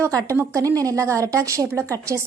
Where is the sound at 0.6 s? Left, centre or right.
Right.